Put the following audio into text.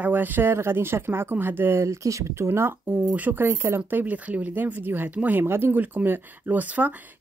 عواشر غادي نشارك معكم هذا الكيش بالتونه، وشكرا للكلام الطيب اللي تخليوه لي دايما في فيديوهات. المهم غادي نقول لكم الوصفة.